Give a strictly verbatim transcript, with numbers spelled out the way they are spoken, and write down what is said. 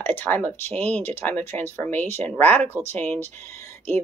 A time of change, a time of transformation, radical change, even.